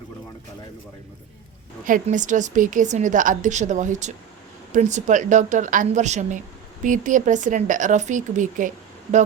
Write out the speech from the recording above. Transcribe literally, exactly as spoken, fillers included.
ഗുണമാണ് കല എന്ന് പറയുന്നത്. Head mistress P K Sunitha അധ്യക്ഷത വഹിച്ചു. Principal doctor Anwar Shameem, P T A president Rafeeq V K.